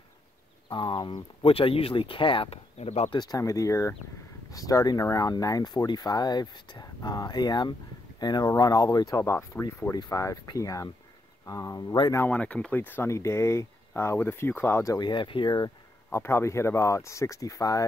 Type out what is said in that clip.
Which I usually cap at about this time of the year, starting around 9:45 a.m. and it'll run all the way till about 3:45 p.m. Right now on a complete sunny day with a few clouds that we have here, I'll probably hit about 65.